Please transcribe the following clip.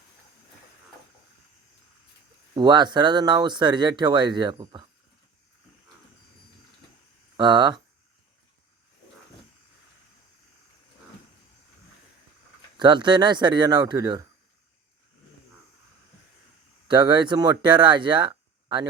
वासराचं नाव सर्जा ठेवायचं या पप्पा. हा, चालतंय ना सर्जा नाव ठेवल्यावर? त्या गाईचं मोठ्या राजा आणि.